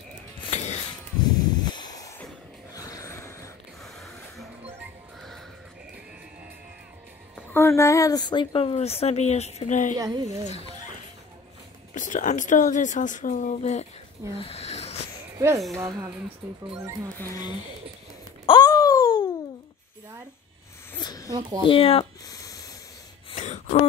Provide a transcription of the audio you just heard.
Oh, and I had a sleepover with Sebby yesterday. Yeah, he did. I'm still at his house for a little bit. Yeah. Really love having sleepovers, not gonna lie. Oh! You died? I'm a Yeah.